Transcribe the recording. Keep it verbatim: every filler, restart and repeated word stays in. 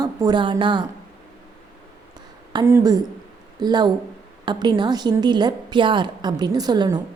புராணா. அன்பு, லவ் அப்படின்னா ஹிந்தியில் பியார் அப்படின்னு சொல்லணும்.